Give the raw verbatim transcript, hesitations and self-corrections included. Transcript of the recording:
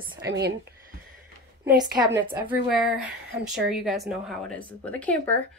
I mean, nice cabinets everywhere. I'm sure you guys know how it is with a camper.